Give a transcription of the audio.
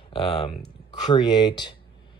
create.